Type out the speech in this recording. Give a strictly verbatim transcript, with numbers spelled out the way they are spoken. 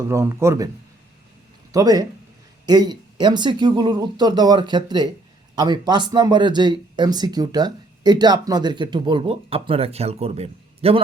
অংশগ্রহণ করবেন। তবে এই এমসিকিউগুলোর উত্তর দেওয়ার ক্ষেত্রে আমি পাঁচ নম্বরের যেই এমসিকিউটা, এটা আপনাদেরকে একটু বলবো, আপনারা খেয়াল করবেন। যেমন।